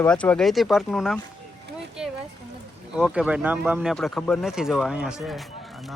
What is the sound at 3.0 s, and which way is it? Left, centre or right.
Speech, centre.